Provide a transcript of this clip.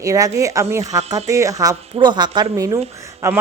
এর আগে আমি হাকাতে পুরো হাকার মেনু আমার।